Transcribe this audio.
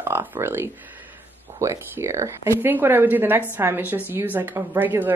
Off really quick here. I think what I would do the next time is just use like a regular